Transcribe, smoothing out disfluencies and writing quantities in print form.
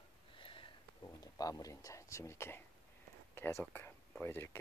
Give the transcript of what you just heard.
그리고 이제 마무리 이제 지금 이렇게 계속 보여드릴게요.